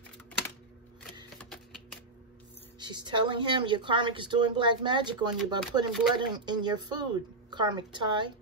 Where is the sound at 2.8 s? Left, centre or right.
Centre.